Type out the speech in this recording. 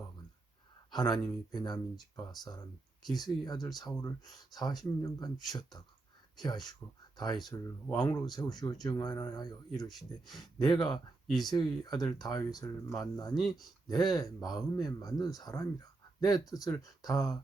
하나님이 베냐민 지파 사람 기스의 아들 사울을 40년간 주셨다가 피하시고 다윗을 왕으로 세우시고 증언하여 이르시되 내가 이새의 아들 다윗을 만나니 내 마음에 맞는 사람이라. 내 뜻을 다.